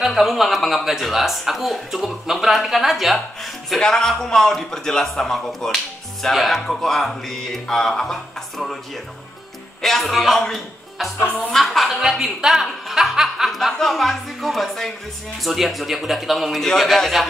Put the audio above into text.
Kan kamu menganggap-anggap gak jelas, aku cukup memperhatikan aja. Sekarang aku mau diperjelas sama Koko nih. Secara kan Koko ahli apa? Astrologi ya namanya? Astronomi. Astronomi, kita ngeliat bintang. Bintang tuh apaan sih kok bahasa Inggrisnya? Zodiak, zodiak, udah kita ngomongin zodiak aja dah.